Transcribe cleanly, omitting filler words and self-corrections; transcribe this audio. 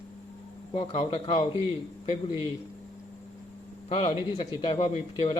พ่อเขาตะเขาที่เพชรบุรี พระเหล่านี้ที่ศักดิ์สิทธิ์ได้เพราะมีเทวดา